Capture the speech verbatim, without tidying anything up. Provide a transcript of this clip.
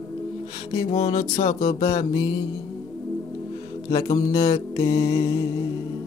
They wanna talk about me like I'm nothing.